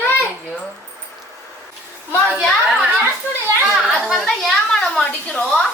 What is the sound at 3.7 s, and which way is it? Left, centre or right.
Chatter, centre.